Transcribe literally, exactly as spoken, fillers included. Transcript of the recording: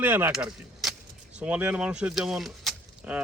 Somalian আখ আর কি। Somalian মানুষের যেমন।